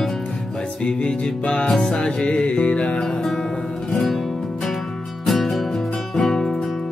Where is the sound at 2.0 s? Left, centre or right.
Left.